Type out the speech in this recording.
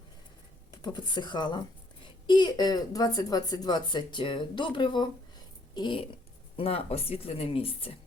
Попідсихала. І 20-20-20 добриво і на освітлене місце.